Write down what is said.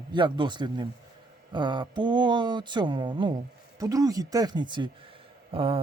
Як дослідним? По цьому, ну, по другій техніці.